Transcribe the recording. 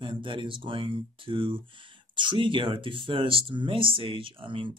That is going to trigger the first message, I mean.